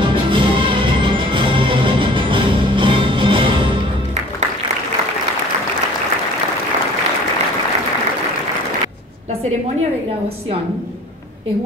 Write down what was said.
La ceremonia de graduación es